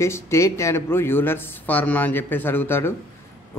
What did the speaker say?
State and prove Euler's formula అని చెప్పేసి అడుగుతాడు.